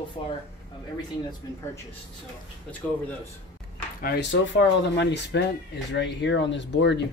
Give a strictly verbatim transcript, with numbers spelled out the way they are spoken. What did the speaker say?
Far of everything that's been purchased. So let's go over those. All right, so far all the money spent is right here on this board. You've